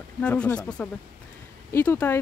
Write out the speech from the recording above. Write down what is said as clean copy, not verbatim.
Na różne sposoby. I tutaj